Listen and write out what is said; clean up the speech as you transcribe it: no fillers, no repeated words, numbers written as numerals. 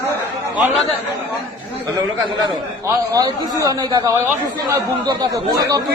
ওর লগে কিছু নেই কাকা, ওই অসুস্থ নয়, ঘুম দরকার কোনো।